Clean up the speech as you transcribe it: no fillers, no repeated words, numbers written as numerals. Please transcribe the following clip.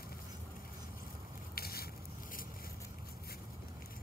(no speech)